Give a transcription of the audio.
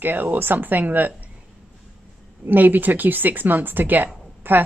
Skill or something that maybe took you 6 months to get